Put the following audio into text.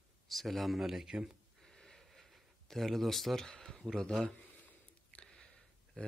Selamun Aleyküm. Değerli dostlar, burada.